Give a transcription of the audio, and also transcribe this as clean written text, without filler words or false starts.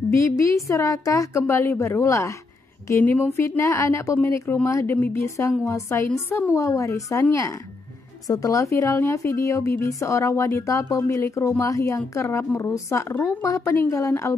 Bibi serakah kembali berulah. Kini memfitnah anak pemilik rumah demi bisa nguasain semua warisannya. Setelah viralnya video bibi seorang wanita pemilik rumah yang kerap merusak rumah peninggalan.